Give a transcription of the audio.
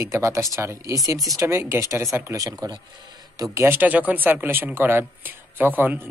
দিক দিয়ে বাতাস ছাড়ে। এই সেম সিস্টেমে গ্যাসটারে সার্কুলেশন করা। তো গ্যাসটা যখন সার্কুলেশন করায় তখন